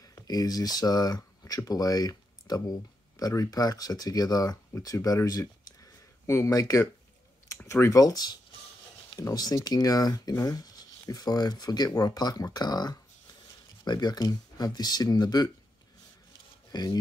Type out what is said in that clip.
Is this AAA double battery pack. So together with two batteries, it will make it 3 volts. And I was thinking, you know, if I forget where I park my car, maybe I can have this sit in the boot and